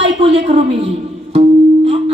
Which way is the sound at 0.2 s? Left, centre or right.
Right.